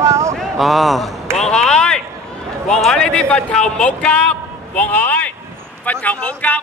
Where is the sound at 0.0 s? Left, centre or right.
Right.